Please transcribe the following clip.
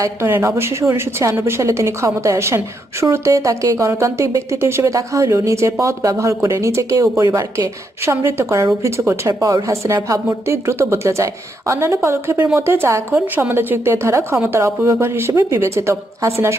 দায়িত্ব নেন। অবশেষে 1996 সালে তিনি ক্ষমতায় আসেন। শুরুতে তাকে গণতান্ত্রিক ব্যক্তিত্ব হিসেবে দেখা হলেও নিজের পদ ব্যবহার করে নিজেকে ও পরিবারকে সমৃদ্ধ করার অভিযোগ ওঠার পর হাসিনার ভাবমূর্তি দ্রুত বদলে যায়। অন্যান্য পদক্ষেপের মধ্যে যা এখন সমালোচকদের দ্বারা ক্ষমতার অপব্যবহার হিসেবে বিবেচিত। হাসিনা।